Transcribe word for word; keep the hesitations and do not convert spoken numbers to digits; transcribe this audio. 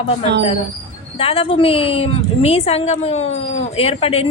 లాభం అంటారు. దాదాపు మీ మీ సంఘము ఏర్పడి ఎన్ని